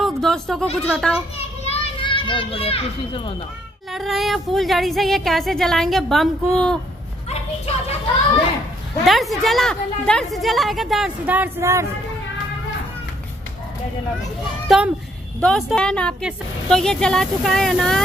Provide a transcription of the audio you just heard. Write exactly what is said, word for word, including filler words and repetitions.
दोस्तों को कुछ बताओ। बहुत बढ़िया, खुशी से मनाओ। लड़ रहे हैं फूल झड़ी से, ये कैसे जलाएंगे बम को? दर्श जला, दर्श जलाएगा, दर्श दर्श दर्श। तुम दोस्तों है ना आपके, तो ये जला चुका है अनार।